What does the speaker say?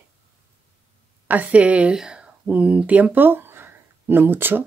Hace un tiempo, no mucho,